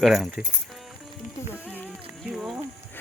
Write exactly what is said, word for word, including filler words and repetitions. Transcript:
Ora.